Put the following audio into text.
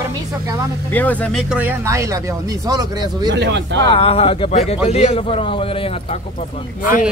Permiso, que abajo. Viejo, ese micro ya nadie la viejo, ni solo quería subir. No levantaba. Ajá, que para que aquel día lo fueron a joder ahí en Ataco, papá. Sí.